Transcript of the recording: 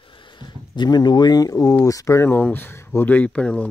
Diminuem os pernilongos, rodeio pernilongo.